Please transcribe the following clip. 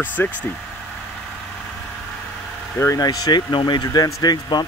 60. Very nice shape, no major dents, dings, bumps.